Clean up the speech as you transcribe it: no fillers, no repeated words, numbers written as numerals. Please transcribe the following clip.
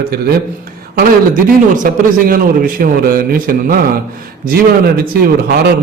தெரியுது. ஆனால் இதில் திடீர்னு ஒரு சர்ப்ரைசிங்கான ஒரு விஷயம், ஒரு நியூஸ் என்னன்னா, ஜீவா நடித்து ஒரு ஹாரர்.